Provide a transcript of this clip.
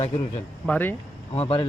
জাকির হোসেন। বাড়ি? আমার বাড়ি।